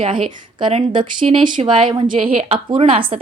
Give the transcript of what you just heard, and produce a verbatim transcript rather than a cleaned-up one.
आहे, कारण दक्षिणेशिवाय म्हणजे हे अपूर्ण असतं.